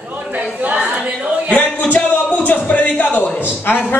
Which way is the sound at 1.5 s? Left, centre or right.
Left.